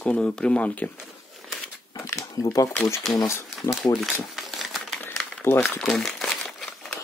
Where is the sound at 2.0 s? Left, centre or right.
Left.